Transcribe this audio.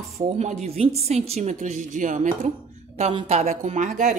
Forma de 20 centímetros de diâmetro, tá untada com margarina.